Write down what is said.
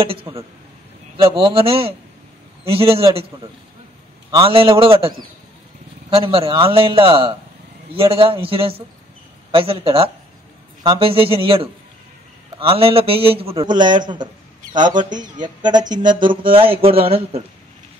కట్టించుకుంటాడు. ఇట్లా పోగానే ఇన్సూరెన్స్ కట్టించుకుంటాడు. ఆన్లైన్లో కూడా కట్టచ్చు. కానీ మరి ఆన్లైన్లో ఇయ్యడుగా ఇన్సూరెన్స్, పైసలు ఇస్తాడా? కాంపెన్సేషన్ ఇయ్యడు. ఆన్లైన్లో పే చేయించుకుంటాడు. లాయర్స్ ఉంటారు కాబట్టి ఎక్కడ చిన్నది దొరుకుతుందా ఎగ్గొడదామని చూస్తాడు.